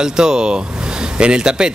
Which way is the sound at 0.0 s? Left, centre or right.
Centre.